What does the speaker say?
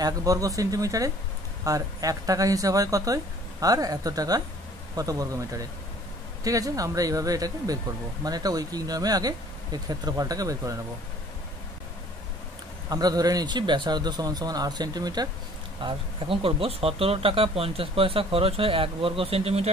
1 বর্গ সেন্টিমিটারে, আর 1 টাকা হিসাব হয় কতই, আর এত টাকায় কত বর্গমিটারে। ঠিক আছে, আমরা এইভাবে এটাকে বের করব, মানে এটা ঐকিক নিয়মে আগে এই ক্ষেত্রফলটাকে বের করে নেব। আমরা ধরে নিচ্ছি ব্যাসার্ধ সমান সমান 8 সেন্টিমিটার। আর এখন করব 17 টাকা 50 পয়সা খরচ হয় 1 বর্গ সেন্টিমিটার।